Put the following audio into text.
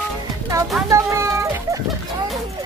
Nabot nami.